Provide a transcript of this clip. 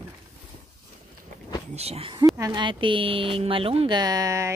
Ayan siya. Ang ating malunggay.